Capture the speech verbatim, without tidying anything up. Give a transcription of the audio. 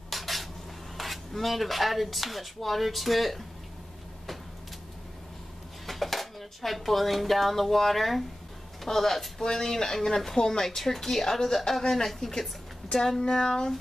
I might have added too much water to it. I'm gonna try boiling down the water. While that's boiling, I'm gonna pull my turkey out of the oven. I think it's done now.